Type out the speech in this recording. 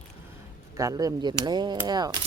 อากาศเริ่มเย็นแล้ว